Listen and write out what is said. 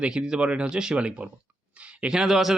দেখিয়ে দিতে পারো, এটা হচ্ছে শিবালিক পর্বত। এখানে দেওয়া আছে।